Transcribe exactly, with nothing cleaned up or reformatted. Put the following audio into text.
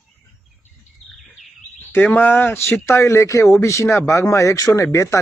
તેમાં સિત્તાવીસ લેખે ઓબીસીના ભાગમાં એકસો ને બેતાલીસ.